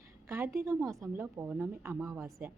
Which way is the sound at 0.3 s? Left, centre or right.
Centre.